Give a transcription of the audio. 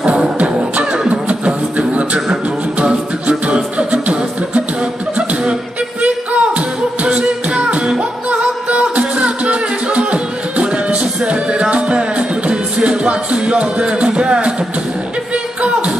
Whatever she said that I'm mad, but this year watch me all damn react.